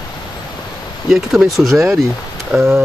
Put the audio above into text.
E aqui também sugere